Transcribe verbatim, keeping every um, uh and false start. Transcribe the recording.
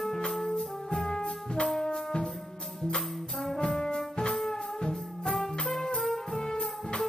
(no speech)